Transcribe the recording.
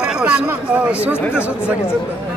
सोच्नु त सोच्न सकिन्छ नि त।